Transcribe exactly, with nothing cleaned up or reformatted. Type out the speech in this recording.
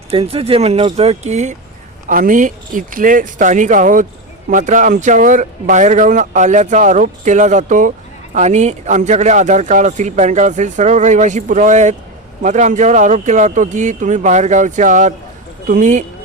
त्यांचं जे म्हणणं होतं की आम्ही इथले स्थानिक आहोत, मात्र आमच्यावर बाहेरगावून आल्याचा आरोप केला जातो आणि आमच्याकडे आधार कार्ड असेल, पॅन कार्ड असेल, सर्व रहिवासी पुरावे आहेत, मात्र आमच्यावर आरोप केला जातो की तुम्ही बाहेरगावचे आहात, तुम्ही.